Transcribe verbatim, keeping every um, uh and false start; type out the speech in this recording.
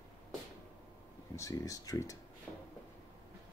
You can see the street.